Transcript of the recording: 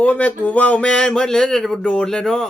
แม่กูเว้าแม่นหมดเลย โดนแล้วเนาะ